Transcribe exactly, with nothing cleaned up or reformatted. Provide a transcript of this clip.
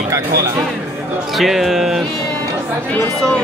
Coca-Cola. Cheers.